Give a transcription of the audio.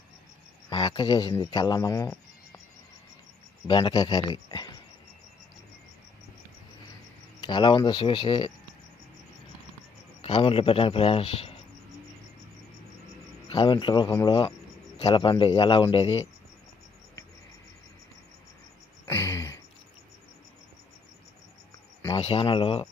మా అక్క చేసింది తెల్లన్నము, బెండకాయ కర్రీ. ఎలా ఉందో చూసి కామెంట్లు పెట్టండి ఫ్రెండ్స్. కామెంట్ల రూపంలో తెలపండి ఎలా ఉండేది. మా ఛానల్.